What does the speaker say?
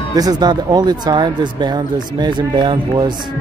This is not the only time this band, this amazing band, was